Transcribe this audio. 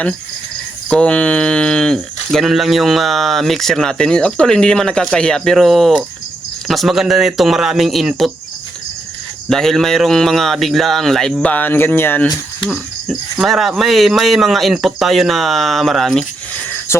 Kung ganun lang yung mixer natin. Actually, hindi naman nakakahiya, pero mas maganda na itong maraming input. Dahil mayroong mga biglaang live band, ganyan. May mga input tayo na marami. So,